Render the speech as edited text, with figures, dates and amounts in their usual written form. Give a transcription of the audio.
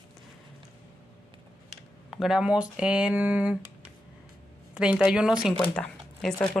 Gramos en 31.50. Estas fueron.